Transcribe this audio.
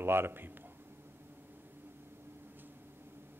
A lot of people.